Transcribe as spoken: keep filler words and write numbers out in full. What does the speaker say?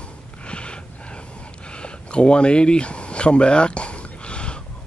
Go one eighty, come back.